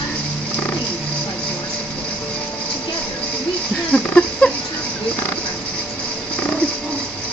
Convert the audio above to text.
Please pledge your support. Together, we can build a future without breast cancer.